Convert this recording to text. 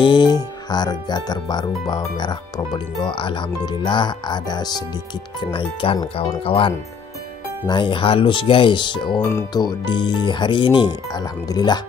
Harga terbaru bawang merah Probolinggo alhamdulillah ada sedikit kenaikan kawan-kawan. Naik halus guys untuk di hari ini, alhamdulillah.